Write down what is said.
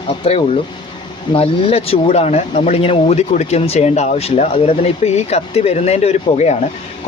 അത്രയേ ഉള്ളൂ. നല്ല ചൂടാണ്. നമ്മളിങ്ങനെ ഊതി കൊടുക്കുകയൊന്നും ചെയ്യേണ്ട ആവശ്യമില്ല. അതുപോലെ തന്നെ ഇപ്പോൾ ഈ കത്തി വരുന്നതിന്റെ ഒരു പുകയാണ്.